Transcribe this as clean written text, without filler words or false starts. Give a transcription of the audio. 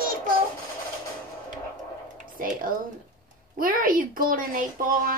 Say, oh. Where are you, Golden 8 Ball?